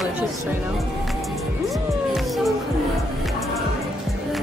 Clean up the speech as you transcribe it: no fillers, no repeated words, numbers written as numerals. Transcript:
Chips right now.